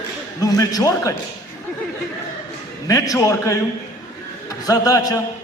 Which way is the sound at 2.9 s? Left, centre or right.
Left.